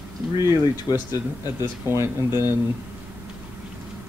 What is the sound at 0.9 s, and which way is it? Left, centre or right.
Speech, left.